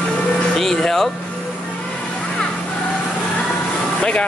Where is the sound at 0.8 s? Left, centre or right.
Centre.